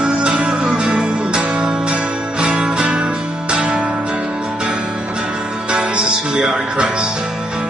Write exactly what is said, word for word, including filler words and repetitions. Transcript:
This is who we are in Christ.